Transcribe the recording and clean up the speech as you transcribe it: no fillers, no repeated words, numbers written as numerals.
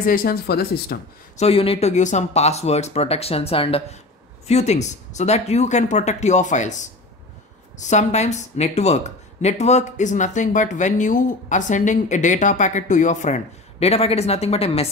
For the system. So you need to give some passwords, protections and few things so that you can protect your files. Sometimes network. Network is nothing but when you are sending a data packet to your friend. Data packet is nothing but a message.